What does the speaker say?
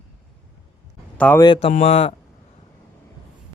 ತಾವೇ ತಮ್ಮ.